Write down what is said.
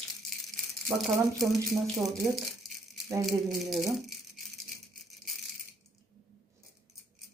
Bakalım sonuç nasıl olacak? Ben de bilmiyorum.